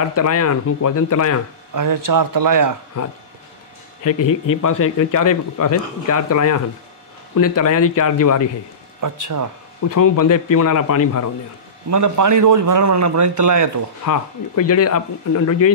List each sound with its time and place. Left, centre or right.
0.1 s speech: left
1.7 s speech: right
4.5 s speech: left
5.2 s speech: left
9.0 s speech: right
9.8 s speech: left
11.9 s a man's voice: right
14.0 s speech: left